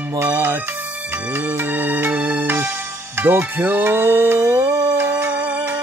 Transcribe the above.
待つ度胸。